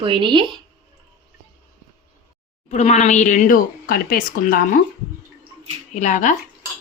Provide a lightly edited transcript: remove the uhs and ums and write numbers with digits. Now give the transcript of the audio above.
పోయినాయి. ఇప్పుడు మనం ఈ రెండు కలిపేసుకుందాము ఇలాగా.